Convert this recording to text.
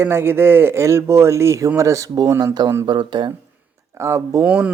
ಏನಾಗಿದೆ, ಎಲ್ಬೋ ಅಲ್ಲಿ ಹ್ಯೂಮರಸ್ ಬೋನ್ ಅಂತ ಒಂದು ಬರುತ್ತೆ. ಆ ಬೋನ್.